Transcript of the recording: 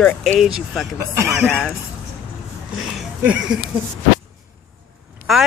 Your age, you fucking smartass. I